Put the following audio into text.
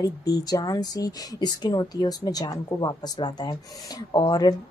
बेजान सी स्किन होती है उसमें जान को वापस लाता है। और।